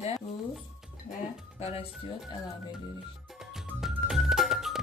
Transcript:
Duz və qara istiot əlavə edirik.